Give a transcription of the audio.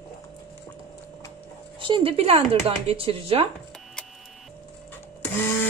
Şimdi blenderdan geçireceğim.